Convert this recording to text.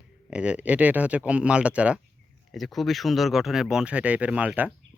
এই যে এটা এটা হচ্ছে মালটা চারা। এই যে খুবই সুন্দর গঠনের বনসাই টাইপের মালটা।